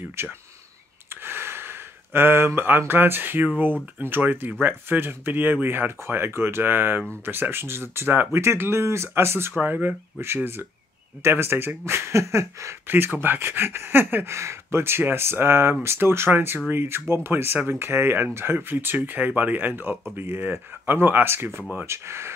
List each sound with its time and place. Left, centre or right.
0.1 s speech: right
1.2 s a sound: right
2.9 s speech: right
12.9 s speech: right